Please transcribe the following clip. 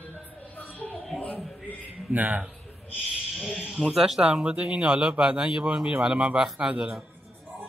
نه. موزش در مورد این، حالا بعدا یه بار می‌ریم، الان من وقت ندارم.